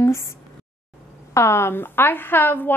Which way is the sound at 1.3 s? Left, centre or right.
Left.